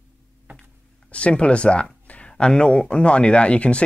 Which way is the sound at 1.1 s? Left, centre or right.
Left.